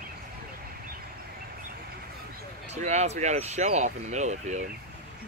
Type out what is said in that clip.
Two outs, we got a show off in the middle of the field.